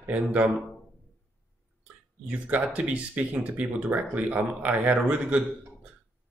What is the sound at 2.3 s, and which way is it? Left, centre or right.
Speech, right.